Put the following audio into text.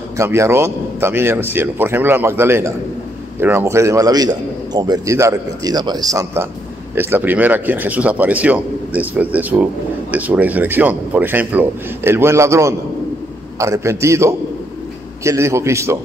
Cambiaron también en el cielo. Por ejemplo, la Magdalena era una mujer de mala vida, convertida, arrepentida, es santa. Es la primera a quien Jesús apareció después de su resurrección. Por ejemplo, el buen ladrón arrepentido, ¿qué le dijo Cristo?